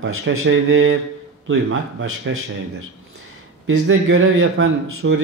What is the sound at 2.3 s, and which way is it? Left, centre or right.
Speech, right.